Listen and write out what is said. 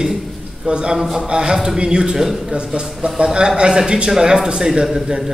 Because I have to be neutral, because but as a teacher I have to say that.